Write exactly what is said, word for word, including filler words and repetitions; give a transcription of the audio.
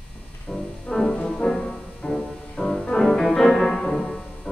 (no speech)